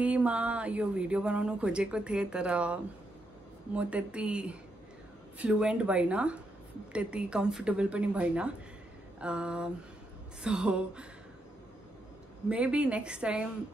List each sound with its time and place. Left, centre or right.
0.0 s speech: centre
12.4 s speech: centre